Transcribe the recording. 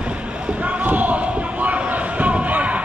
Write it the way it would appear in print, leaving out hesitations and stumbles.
Come on, you want to let's go.